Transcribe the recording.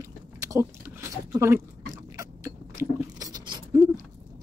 Cold.